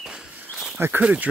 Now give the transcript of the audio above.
I could have